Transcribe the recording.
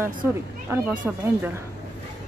Sorry، 74 درهم.